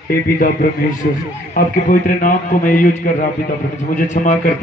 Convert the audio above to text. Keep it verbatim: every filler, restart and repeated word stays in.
हे पिता परमेश्वर, आपके पवित्र नाम को मैं यूज कर रहा हूँ। पिता परमेश्वर, मुझे क्षमा कर।